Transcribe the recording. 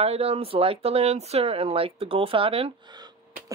Items like the Lancer and like the Goldfaden.